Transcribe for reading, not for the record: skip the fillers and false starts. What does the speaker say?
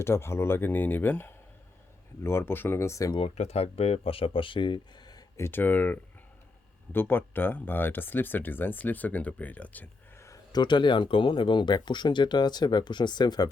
এটা ভালো লাগে নিয়ে নেবেন। লোয়ার পোর্শনে কিন্তু সেম ওয়ার্কটা থাকবে, পাশাপাশি এটার দোপাট্টা বা এটা স্লিভসের ডিজাইন, স্লিভসও কিন্তু পেয়ে যাচ্ছেন। Totally uncommon. এবং ব্যাক পোর্শন যেটা আছে, back portion same.